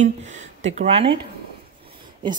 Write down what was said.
The granite is.